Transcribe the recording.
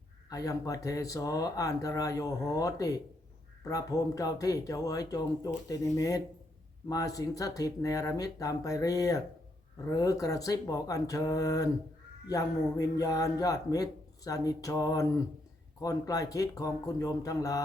อายังปเทโสอันตรายโยโหติ พระภูมิเจ้าที่เจ้าเอ๋ยจงจุตินิมิต มาสิงสถิตเนรมิตตามไปเรียก หรือกระซิบบอกอัญเชิญ ยังหมู่วิญญาณญาติมิตรสนิทชน คนใกล้ชิดของคุณโยมทั้งหลาย